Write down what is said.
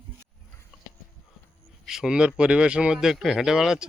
সুন্দর পরিবেশের মধ্যে একটু হেঁটে বেড়াচ্ছে।